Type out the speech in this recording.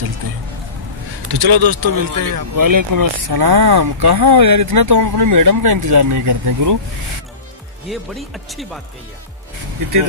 चलते हैं। तो चलो दोस्तों मिलते हैं। वालेकुम अस्सलाम। कहाँ हो यार, इतना तो हम अपने मैडम का इंतजार नहीं करते गुरु। ये बड़ी अच्छी बात कही आप। इतनी।